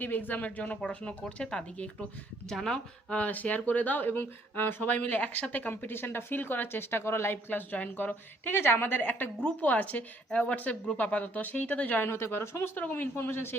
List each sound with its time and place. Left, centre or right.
0.0 s a woman's voice: left
1.5 s speech: left
2.5 s speech: centre
3.1 s a woman's voice: left
4.1 s a woman's voice: left
4.9 s speech: left
5.7 s a woman's voice: left
7.5 s a woman's voice: left
9.6 s speech: left
12.0 s a woman's voice: left
12.9 s a woman's voice: left